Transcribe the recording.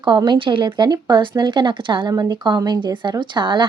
Comment చేయలేదు కానీ పర్సనల్గా నాకు చాలామంది కామెంట్ చేశారు. చాలా.